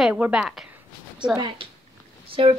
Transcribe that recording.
Okay, we're back. We're back. So we're